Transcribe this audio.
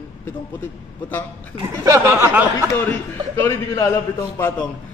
Pitong putit, putang. Sorry, sorry, sorry, di ko na alam, pitong patong.